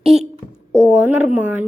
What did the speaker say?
І. О, нормально.